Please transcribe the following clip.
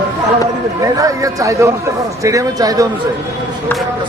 এটা ইয়ে চাহিদা অনুযায়ী, স্টেডিয়ামের চাহিদা অনুযায়ী।